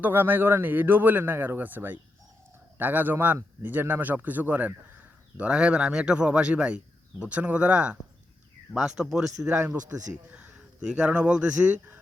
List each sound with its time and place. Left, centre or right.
0.0 s speech: right; by 9.3 s centre
10.2 s speech: centre